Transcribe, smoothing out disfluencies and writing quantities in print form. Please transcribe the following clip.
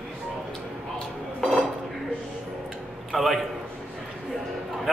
I like it.